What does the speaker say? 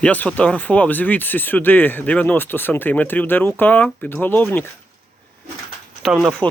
Я сфотографував звідси сюди 90 см, де рука, підголовник. Там на фото.